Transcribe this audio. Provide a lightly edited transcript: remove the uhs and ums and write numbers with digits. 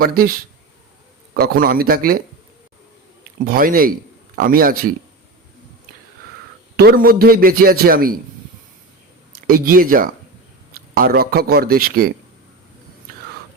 পারতিস কখনো আমি থাকলে? ভয় নেই, আমি আছি। তোর মধ্যেই বেঁচে আছি আমি। এগিয়ে যা আর রক্ষা কর দেশকে।